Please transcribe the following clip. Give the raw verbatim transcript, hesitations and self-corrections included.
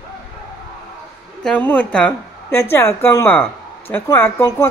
张木头，你这阿公无？来看阿公看。